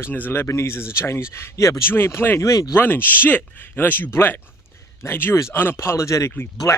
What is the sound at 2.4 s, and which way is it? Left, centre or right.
Speech, left.